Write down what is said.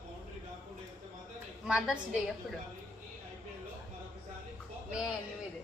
Mothers day ఎప్పుడు? మే 8.